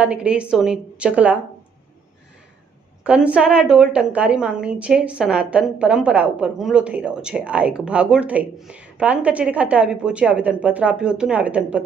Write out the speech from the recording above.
નીકળી સોની ચકલા કંસારા ડોલ ટંકારી માંગણી છે. સનાતન પરંપરા ઉપર હુમલો થઈ રહ્યો છે. આ એક ભાગોળ થઈ પ્રાંત કચેરી ખાતે આવી પહોંચી આવેદનપત્ર આપ્યું હતું અને આવેદનપત્ર.